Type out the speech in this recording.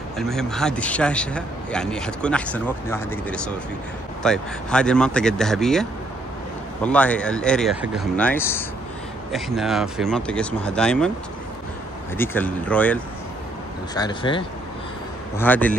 المهم هذه الشاشة يعني حتكون أحسن وقت الواحد يقدر يصور فيه. طيب هذه المنطقة الذهبية، والله ال area حقهم nice. إحنا في منطقة اسمها Diamond، هذيك ال Royal مش عارف إيه، وهذه اللي.